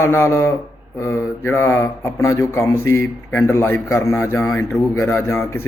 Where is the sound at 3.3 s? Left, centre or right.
Left.